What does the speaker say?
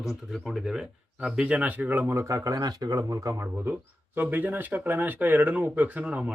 ಅಂತ ತಿಳ್ಕೊಂಡಿದ್ದೇವೆ. ಬೀಜನಾಶಕಗಳ ಮೂಲಕ, ಕಳೆನಾಶಕಗಳ ಮೂಲಕ ಮಾಡ್ಬೋದು. ಸೊ ಬೀಜನಾಶಕ, ಕಳೆನಾಶಕ ಎರಡನ್ನೂ ಉಪಯೋಗಿಸೂ ನಾವು.